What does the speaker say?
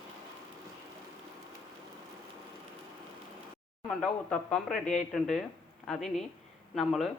നമ്മളുടെ ഊത്തപ്പം റെഡി ആയിട്ടുണ്ട്. അതിനി നമ്മൾ